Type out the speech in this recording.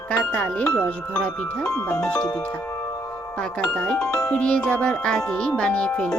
পাকা তালের রসভরা পিঠা বা মিষ্টি পিঠা। পাকা তাল ফুরিয়ে যাবার আগেই বানিয়ে ফেলুন।